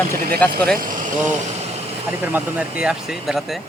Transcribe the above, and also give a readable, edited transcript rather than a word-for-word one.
সিটিতে কাজ করে, তো আরিফের মাধ্যমে আর কি আসছি বেড়াতে।